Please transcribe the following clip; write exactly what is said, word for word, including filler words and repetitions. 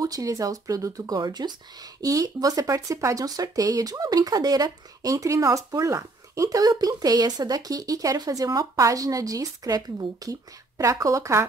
Utilizar os produtos Gorjuss e você participar de um sorteio, de uma brincadeira entre nós por lá. Então, eu pintei essa daqui e quero fazer uma página de scrapbook pra colocar.